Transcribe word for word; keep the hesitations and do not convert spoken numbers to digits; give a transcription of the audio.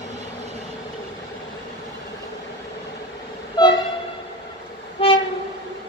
(no speech)